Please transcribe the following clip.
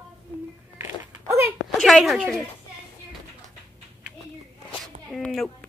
Okay. Trade her, trade her. Nope.